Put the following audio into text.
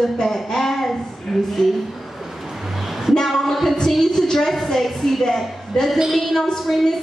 Fat ass, you see. Now I'm gonna continue to dress sexy. That doesn't mean I'm screaming.